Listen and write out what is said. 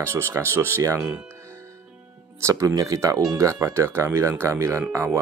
Kasus-kasus yang sebelumnya kita unggah pada kehamilan-kehamilan awal.